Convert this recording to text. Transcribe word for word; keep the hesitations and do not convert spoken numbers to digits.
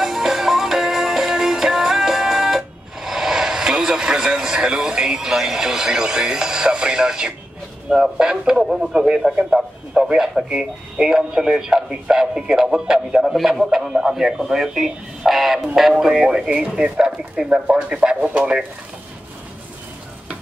Close Up presents Hello eight nine two zero তে সাবরিনার পল্টন অভিমুখী হয়ে থাকেন, তবে আপনাকে এই অঞ্চলের সার্বিক ট্রাফিকের অবস্থা আমি জানাতে পারবো, কারণ আমি এখন রয়েছি পল্টন মোড়ে। এই যে ট্রাফিক সিগন্যাল পয়েন্টটি পার হতে হলে।